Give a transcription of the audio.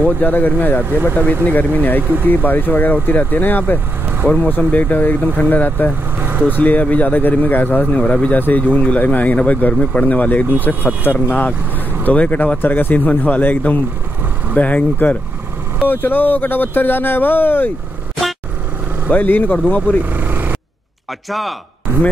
बहुत ज़्यादा गर्मी आ जाती है, बट अभी इतनी गर्मी नहीं आई क्योंकि बारिश वगैरह होती रहती है ना यहाँ पे, और मौसम भी एकदम ठंडा रहता है, तो इसलिए अभी ज़्यादा गर्मी का एहसास नहीं हो रहा। अभी जैसे ही जून जुलाई में आएंगे ना भाई, गर्मी पड़ने वाली है एकदम से ख़तरनाक। तो भाई कटा पत्थर का सीन होने वाला है एकदम भयंकर। तो चलो कटा पत्थर जाना है भाई, भाई लीन कर दूंगा पूरी। अच्छा।